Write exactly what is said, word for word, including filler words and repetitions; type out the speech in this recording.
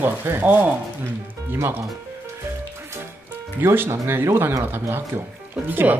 것 같아. 어. 음, 이마가. 이게 훨씬 낫네. 이러고 다녀라, 다빈아 학교. 그치? 인기 많.